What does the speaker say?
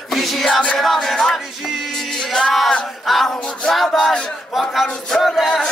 Vigia, menor, menor, vigia. Arruma um trabalho, foca nos progressos.